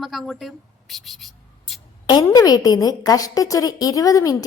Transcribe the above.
നമുക്ക് അങ്ങോട്ട്. എന്റെ വീട്ടിൽ നിന്ന് കഷ്ടിച്ചൊരു 20 മിനിറ്റ്.